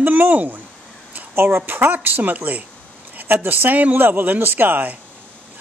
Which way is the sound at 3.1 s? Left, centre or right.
Right.